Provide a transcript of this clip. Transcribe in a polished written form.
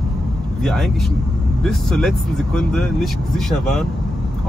Wir eigentlich bis zur letzten Sekunde nicht sicher waren,